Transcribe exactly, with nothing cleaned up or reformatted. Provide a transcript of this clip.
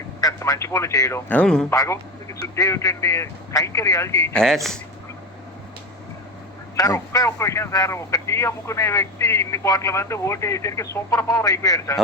కాస్త మంచి పనులు చేయడం. అవును. భగవంతుడికి శుద్ధి ఏమిటండి? కైంకర్యాలు చేయించడం. ఎస్. సార్, ఒకే ఒక్క విషయం సార్, ఒక టీ అమ్ముకునే వ్యక్తి ఇన్ని కోట్ల మంది ఓటు వేసేసరికి సూపర్ పవర్ అయిపోయాడు సార్.